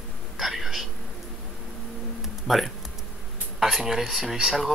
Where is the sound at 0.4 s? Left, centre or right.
Centre.